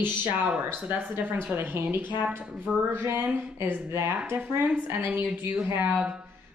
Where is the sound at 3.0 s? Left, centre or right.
Right.